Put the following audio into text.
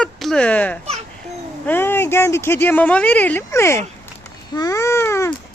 Tatlı. Ha, gel bir kediye mama verelim mi? Hmm.